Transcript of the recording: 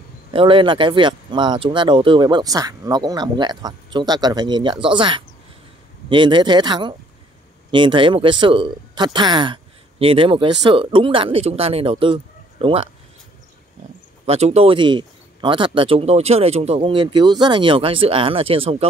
Thế nên là cái việc mà chúng ta đầu tư về bất động sản nó cũng là một nghệ thuật, chúng ta cần phải nhìn nhận rõ ràng, nhìn thấy thế thắng, nhìn thấy một cái sự thật thà, nhìn thấy một cái sự đúng đắn thì chúng ta nên đầu tư, đúng không ạ? Và chúng tôi thì nói thật là chúng tôi trước đây chúng tôi cũng nghiên cứu rất là nhiều các dự án ở trên sông Cầu.